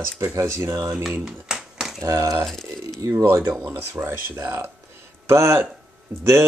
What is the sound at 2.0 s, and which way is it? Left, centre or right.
Speech, right.